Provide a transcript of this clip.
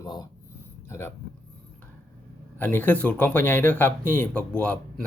เอา นะครับ อันนี้คือสูตรของพ่อใหญ่เด้อครับนี่บักบวบ